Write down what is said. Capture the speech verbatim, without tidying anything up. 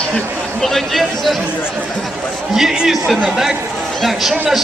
Молодець. Є істина, так? Так, що в нас?